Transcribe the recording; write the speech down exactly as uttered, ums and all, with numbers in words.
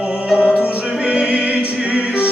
Otóż widzisz.